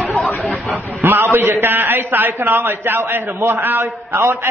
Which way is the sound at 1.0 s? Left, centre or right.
Right.